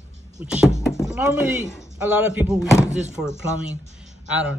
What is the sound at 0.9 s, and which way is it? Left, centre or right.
Speech, centre.